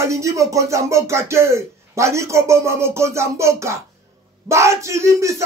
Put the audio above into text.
Balingi mokonzi ya mboka te, balingi koboma mokonzi ya mboka. Bahati, limbisa.